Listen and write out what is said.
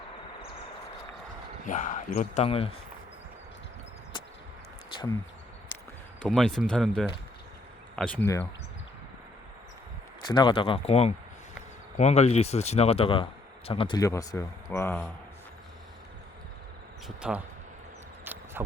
야, 이런 땅을 참 돈만 있으면 사는데 아쉽네요. 지나가다가 공항 갈 일이 있어서 지나가다가 잠깐 들려봤어요. 와, 좋다. 사고.